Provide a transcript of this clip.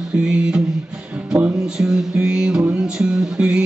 3, 1, 2, 3, 1, 2, 3.